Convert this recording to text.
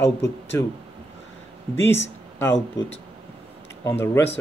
Output 2. This output on the